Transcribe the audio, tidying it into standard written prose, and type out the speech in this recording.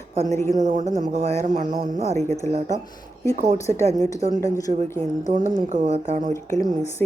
വന്നിരിക്കുന്നത് കൊണ്ട് നമുക്ക് വയറും വണ്ണവും ഒന്നും അറിയത്തില്ല കേട്ടോ. ഈ കോഡ് സെറ്റ് 595 രൂപയ്ക്ക് എന്തുകൊണ്ടും നിങ്ങൾക്ക് വേർത്താണ്, ഒരിക്കലും മിസ്.